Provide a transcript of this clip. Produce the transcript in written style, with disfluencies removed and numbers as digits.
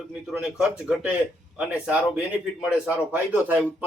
મિત્રોને ખર્ચ ઘટે અને સારો બેનિફિટ મળે, સારો ફાયદો થાય. ઉત્પાદન.